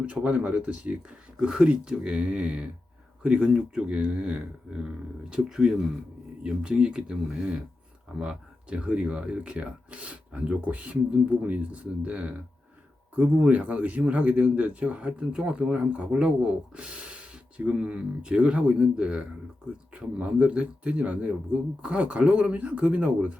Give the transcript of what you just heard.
초반에 말했듯이 그 허리 쪽에, 허리 근육 쪽에 척추염 염증이 있기 때문에 아마 제 허리가 이렇게 안 좋고 힘든 부분이 있었는데 그 부분에 약간 의심을 하게 되는데 제가 하여튼 종합병원에 한번 가보려고 지금 계획을 하고 있는데 그 참 마음대로 되진 않네요. 가려고 그러면 참 겁이 나고 그렇더라고요.